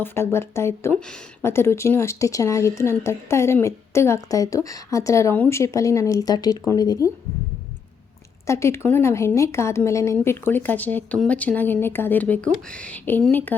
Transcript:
ಸಾಫ್ಟಾಗಿ ಬರ್ತಾಯಿತ್ತು ಮತ್ತು ರುಚಿನೂ ಅಷ್ಟೇ ಚೆನ್ನಾಗಿತ್ತು. ನಾನು ತಟ್ತಾಯಿದ್ರೆ ಮೆತ್ತಗಾಗ್ತಾಯಿತ್ತು. ಆ ಥರ ರೌಂಡ್ ಶೇಪಲ್ಲಿ ನಾನು ಇಲ್ಲಿ ತಟ್ಟಿಟ್ಕೊಂಡಿದ್ದೀನಿ. ತಟ್ಟಿಟ್ಕೊಂಡು ನಾವು ಎಣ್ಣೆ ಕಾದ್ಮೇಲೆ ನೆನ್ಪಿಟ್ಕೊಳ್ಳಿ, ಕಜ್ಜಾಯಕ್ಕೆ ತುಂಬ ಚೆನ್ನಾಗಿ ಎಣ್ಣೆ ಕಾದಿರಬೇಕು. ಎಣ್ಣೆ.